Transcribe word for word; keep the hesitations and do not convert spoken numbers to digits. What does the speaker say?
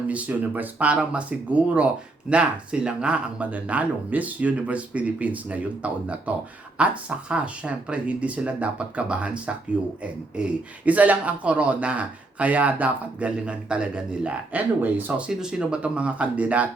Miss Universe para masiguro na sila nga ang mananalo Miss Universe Philippines ngayon taon na to. At saka, syempre, hindi sila dapat kabahan sa Q and A. Isa lang ang corona, kaya dapat galingan talaga nila. Anyway, so sino-sino ba itong mga kandidato?